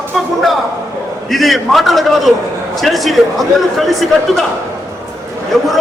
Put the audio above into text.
తప్పకుండా ఇది మాటలు కాదు, చేసి అందరూ కలిసి కట్టుగా ఎవరో.